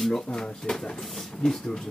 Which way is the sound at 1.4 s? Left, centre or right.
Left.